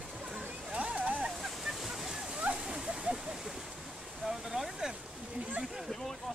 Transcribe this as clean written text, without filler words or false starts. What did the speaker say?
Ja, ja. Ja, wat er nog in?